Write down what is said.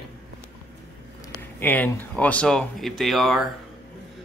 And also, if they are